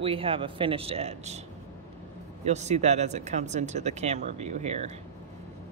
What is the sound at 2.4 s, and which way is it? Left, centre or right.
Speech, right.